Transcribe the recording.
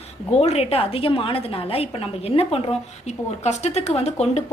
Gold rate அதிகமானதுனால இப்போ நம்ம என்ன பண்ணுறோம், இப்போ ஒரு கஷ்டத்துக்கு வந்து கொண்டு.